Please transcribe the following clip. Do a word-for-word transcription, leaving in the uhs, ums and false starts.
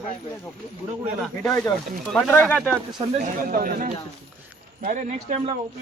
पंधरा का ते संदेश जाऊ दे ना. अरे, नेक्स्ट टाइमला.